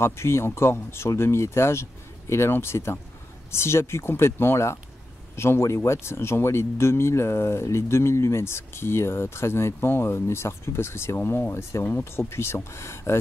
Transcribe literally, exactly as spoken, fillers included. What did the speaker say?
Appuie encore sur le demi-étage et la lampe s'éteint. Si j'appuie complètement là, j'envoie les watts, j'envoie les deux mille, euh, les deux mille lumens qui euh, très honnêtement euh, ne servent plus parce que c'est vraiment, c'est vraiment trop puissant. Euh,